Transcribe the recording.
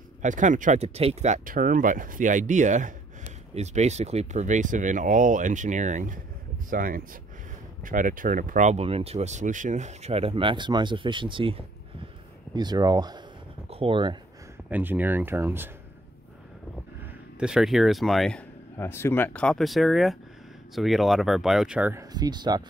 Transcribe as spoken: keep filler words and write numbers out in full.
I've kind of tried to take that term, but the idea is basically pervasive in all engineering science. Try to turn a problem into a solution, try to maximize efficiency. These are all core engineering terms. This right here is my uh, sumac coppice area. So we get a lot of our biochar feedstock.